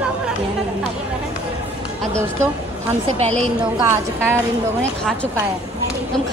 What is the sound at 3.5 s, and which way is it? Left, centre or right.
Speech, centre.